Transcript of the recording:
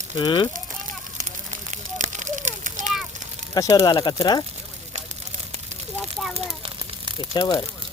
हम्म? कशावर झाला कचरा? याच्यावर.